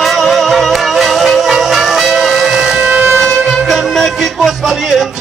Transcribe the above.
Que México es valiente.